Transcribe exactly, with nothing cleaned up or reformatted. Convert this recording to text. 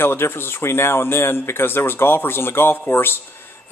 Tell the difference between now and then, because there was golfers on the golf course.